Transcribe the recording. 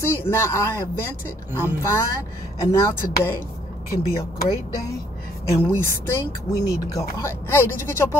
See, now I have vented. I'm fine. And now today can be a great day. And we stink. We need to go. Hey, did you get your